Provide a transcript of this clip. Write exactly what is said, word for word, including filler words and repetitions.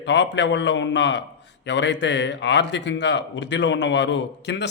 Top లెవెల్లో ఉన్న ఎవరైతే ఆర్థికంగా వృద్ధిలో ఉన్నవారు కింద.